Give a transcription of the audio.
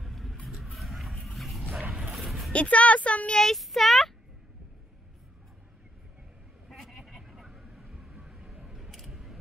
I co, są miejsca?